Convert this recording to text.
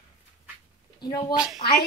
You know what?